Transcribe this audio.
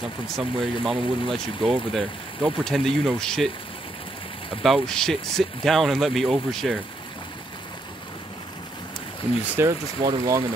I'm from somewhere your mama wouldn't let you go over there. Don't pretend that you know shit about shit. Sit down and let me overshare. When you stare at this water long enough,